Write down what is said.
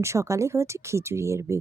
সকালে হয়েছে খিচুড়ি আর বেগুন।